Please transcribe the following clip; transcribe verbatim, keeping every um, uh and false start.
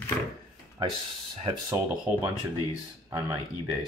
I have sold a whole bunch of these on my eBay.